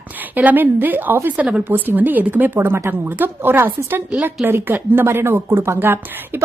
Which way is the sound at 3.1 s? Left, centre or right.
Right.